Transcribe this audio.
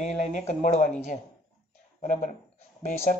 Line એક જ મળવાની છે, બરાબર? બે.